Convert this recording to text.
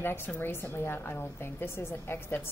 An ex from recently, I don't think. This is an ex that's